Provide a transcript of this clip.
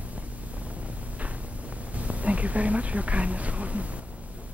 Thank you very much for your kindness, Gordon.